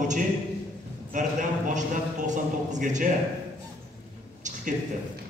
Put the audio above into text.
Birdan boshlab 99gacha chiqib ketdi.